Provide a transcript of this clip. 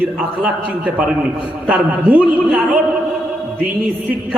আখলাক চিনতে পারেননি। তার মূল কারণ দ্বীনি শিক্ষা।